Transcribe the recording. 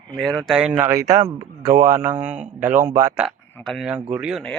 Meron tayong nakita gawa ng dalawang bata, ang kanilang guryon. Ayan.